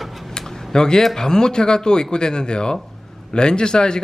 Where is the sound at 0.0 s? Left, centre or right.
Centre.